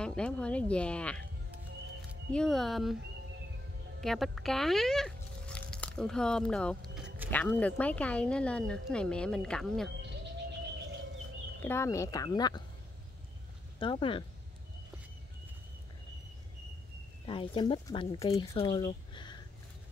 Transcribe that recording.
Để không thôi nó già. Với rau bắp cá, đồ thơm đồ. Cặm được mấy cây nó lên nè. Cái này mẹ mình cặm nè. Cái đó mẹ cặm đó. Tốt ha. Đây cho mít bành cây xô luôn.